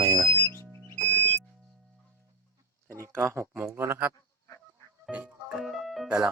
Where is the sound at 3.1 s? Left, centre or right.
Right.